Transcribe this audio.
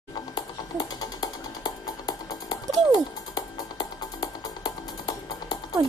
Привіт.